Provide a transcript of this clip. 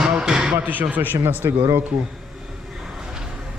Auto z 2018 roku.